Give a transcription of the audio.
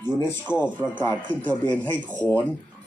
ยูเนสโกประกาศขึ้นทะเบียนให้โขน